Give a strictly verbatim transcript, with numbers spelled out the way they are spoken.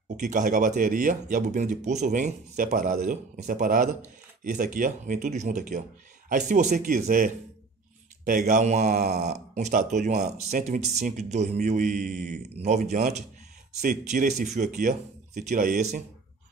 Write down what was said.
O que carrega a bateria e a bobina de pulso vem separada, viu? Vem separada. Esse aqui, ó, vem tudo junto aqui, ó. Aí se você quiser pegar uma, um estator de uma cento e vinte e cinco de dois mil e nove em diante, você tira esse fio aqui, ó. Você tira esse.